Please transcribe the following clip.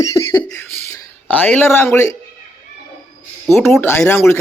आईला रांगोळी, उठ उठ, आई रांगोळी.